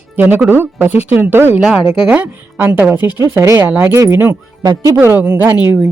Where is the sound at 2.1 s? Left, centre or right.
Right.